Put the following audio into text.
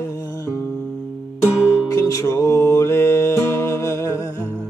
Control it.